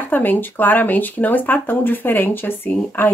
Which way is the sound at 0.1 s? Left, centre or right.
Left.